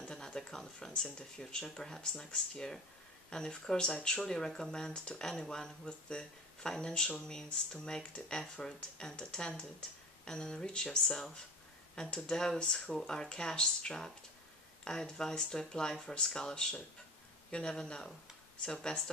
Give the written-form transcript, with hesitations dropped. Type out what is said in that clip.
Another conference in the future, perhaps next year. And of course, I truly recommend to anyone with the financial means to make the effort and attend it and enrich yourself. And to those who are cash strapped, I advise to apply for a scholarship. You never know. So best